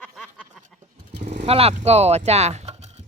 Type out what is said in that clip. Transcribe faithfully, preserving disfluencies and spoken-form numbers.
เขาหลับก่อจ้ะ